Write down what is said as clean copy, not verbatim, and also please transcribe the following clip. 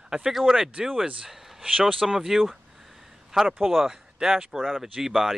I figure what I'd do is show some of you how to pull a dashboard out of a G-body.